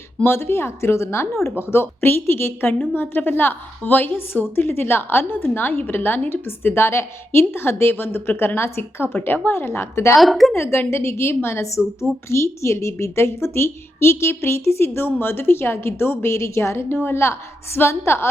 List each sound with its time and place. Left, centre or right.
0.2 s a woman's voice: left
10.2 s speech: centre
10.5 s a woman's voice: left